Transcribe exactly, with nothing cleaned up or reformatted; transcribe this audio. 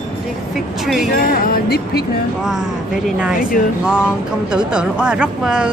Fig tree. Uh, dip fig nữa. Wow, very nice. Thấy chưa? Ngon, không tưởng tượng luôn. Wow, rất.